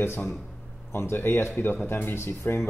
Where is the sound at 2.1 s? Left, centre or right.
Left.